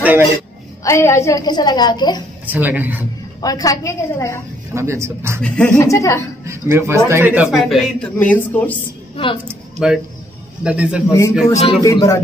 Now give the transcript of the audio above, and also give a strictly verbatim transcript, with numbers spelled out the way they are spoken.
अरे अच्छा, कैसा लगा आके? अच्छा लगा। और खा के कैसा लगा? खाना भी अच्छा था। अच्छा था। मेरा फर्स्ट टाइम था buffet. Main course. हाँ। But the dessert was main course में पेट भरा।